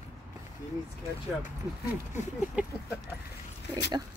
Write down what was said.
He needs ketchup. There you go.